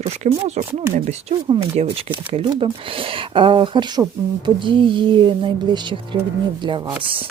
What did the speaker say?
Трошки мозок, ну не без цього, ми, дівчатки, таке любимо. Хорошо, події найближчих 3 днів для вас.